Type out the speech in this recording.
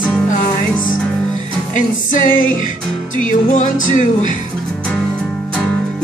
Eyes and say, do you want to?